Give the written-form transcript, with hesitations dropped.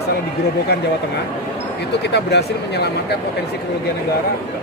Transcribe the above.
Misalnya di Grobogan, Jawa Tengah, itu kita berhasil menyelamatkan potensi kerugian negara.